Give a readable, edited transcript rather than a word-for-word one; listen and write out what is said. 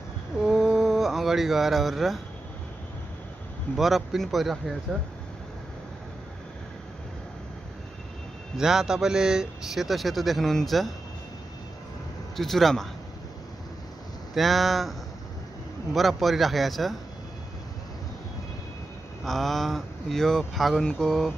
ओ अगाडि गएर र बरफ पनि परिराखेको छ। जहाँ तपाईले सेतो सेतो देख्नुहुन्छ चुचुरामा, त्यहाँ बरफ परिराखेको छ। यो फागुनको।